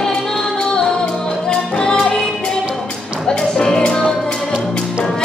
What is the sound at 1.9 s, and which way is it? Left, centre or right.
Music, left.